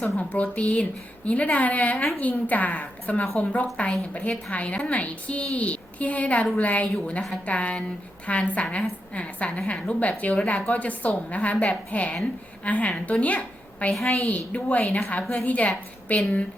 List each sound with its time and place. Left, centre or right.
0.2 s a woman's voice: left